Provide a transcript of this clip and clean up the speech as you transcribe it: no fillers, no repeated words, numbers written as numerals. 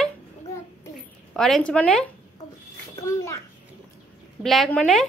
Orange মানে? কমলা। Black মানে?